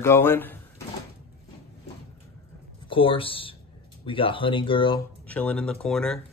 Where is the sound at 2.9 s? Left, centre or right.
Left.